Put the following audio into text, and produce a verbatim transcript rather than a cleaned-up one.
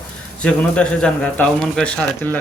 যে কোনো দেশে যান গা, তাও মনে করে সাড়ে তিন লাখ।